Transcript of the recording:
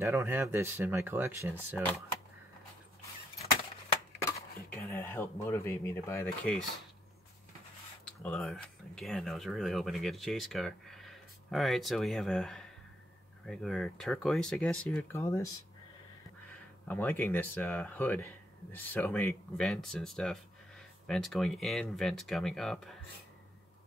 I don't have this in my collection, so it kind of helped motivate me to buy the case. Although, again, I was really hoping to get a chase car. Alright, so we have a regular turquoise, I guess you would call this. I'm liking this hood. There's so many vents and stuff. Vents going in, vents coming up.